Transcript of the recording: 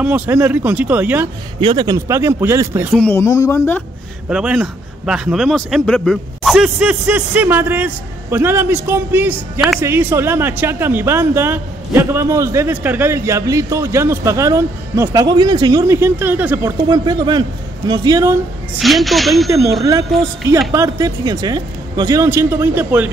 Estamos en el rinconcito de allá y ahorita que nos paguen, pues ya les presumo, ¿no, mi banda? Pero bueno, va, nos vemos en breve. Sí, sí, sí, sí, madres. Pues nada, mis compis, ya se hizo la machaca, mi banda. Ya acabamos de descargar el diablito, ya nos pagaron. Nos pagó bien el señor, mi gente, ahorita se portó buen pedo, vean. Nos dieron 120 morlacos y aparte, fíjense, nos dieron 120 por el